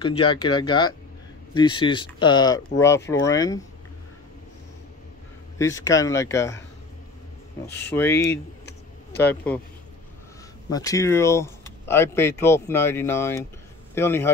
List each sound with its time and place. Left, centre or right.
0.0 s speech: centre
5.6 s speech: centre
7.7 s speech: centre
10.7 s speech: centre